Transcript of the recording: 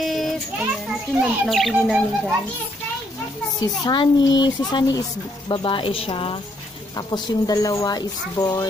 Ayan, ito yung nabili namin, guys. Si Sunny. Si Sunny is babae siya. Tapos yung dalawa is boy.